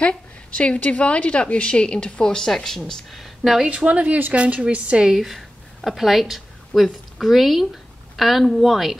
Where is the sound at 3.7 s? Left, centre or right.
Right.